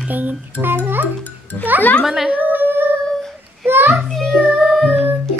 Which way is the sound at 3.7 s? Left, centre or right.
Right.